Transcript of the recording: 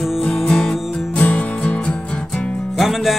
Coming down.